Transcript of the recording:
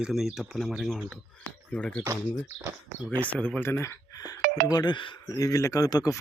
നിൽക്കുന്ന ഈത്തപ്പന മരങ്ങളാണ് കേട്ടോ ഇവിടെയൊക്കെ കാണുന്നത്. അപ്പോൾ ഗൈസ്, അതുപോലെ തന്നെ ഒരുപാട് ഈ വില്ലക്കകത്തൊക്കെ.